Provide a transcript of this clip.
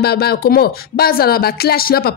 comment bazala baclash na papa.